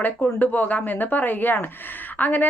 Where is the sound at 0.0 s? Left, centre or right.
Left.